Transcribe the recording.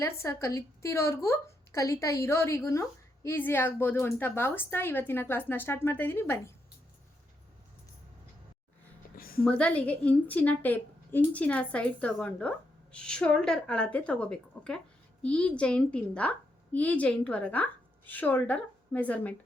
Tailors ಕಲಿತಿರೋರ್ಗೂ ಕಲಿತಾ ಇರೋರಿಗೂ easy ಆಗ್ಬೋದು ಅಂತ ಭಾವಿಸ್ತಾ ಇವತ್ತಿನ ಕ್ಲಾಸ್ನ ಸ್ಟಾರ್ಟ್ ಮಾಡ್ತಾ ಇದ್ದೀನಿ. ಬನ್ನಿ. ಮೊದಲಿಗೆ ಇಂಚಿನ ಟೇಪ್, ಇಂಚಿನ ಸೈಡ್ ತಗೊಂಡು ಶೋಲ್ಡರ್ ಅಳತೆ ತಗೋಬೇಕು. ಓಕೆ, ಈ ಜೈಂಟಿಂದ ಈ ಜೈಂಟ್ವರೆಗೆ ಶೋಲ್ಡರ್ ಮೆಜರ್ಮೆಂಟ್.